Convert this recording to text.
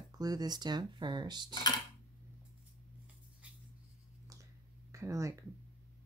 Glue this down first. Kind of like